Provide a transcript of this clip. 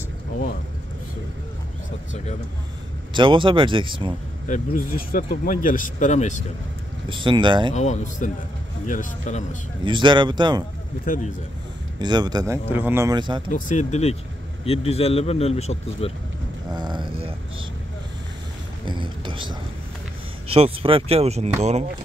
Ama şu satacak edim. Bo'lsa berjaksizmi? 174 to'pman kelishib beraman hech. Ustunda. Avan üstünde. Gelişip beraman. Yuzlara bitami? Bitadi yüze. Yuza bitadi. Telefon nomeringizni ayting. 97'lik 751 05 31. Ha, yaxshi. Endi yurtdoshlar. Shu spravka bu shunda, to'g'rimi?